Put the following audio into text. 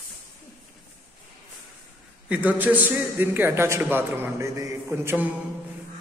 ఇది వచ్చేసి దీనికి అటాచ్డ్ బాత్రూమ్ అండి. ఇది కొంచెం.